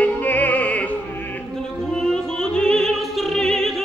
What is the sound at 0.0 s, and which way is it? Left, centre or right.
Music, left.